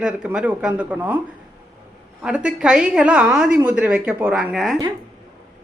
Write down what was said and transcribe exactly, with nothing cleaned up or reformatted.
இருக்க மாதிரி உட்காந்துக்கணும். அடுத்து கைகளை ஆதி முதிரை வைக்க போகிறாங்க.